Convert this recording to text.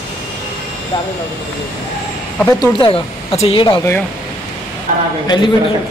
अबे टूट जाएगा। अच्छा ये डाल रहे हैं एलिवेटर।